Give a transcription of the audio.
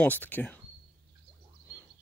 Мостки.